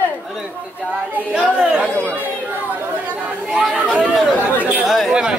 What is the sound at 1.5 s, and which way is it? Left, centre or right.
Speech, right.